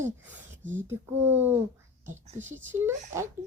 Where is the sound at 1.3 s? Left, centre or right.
Centre.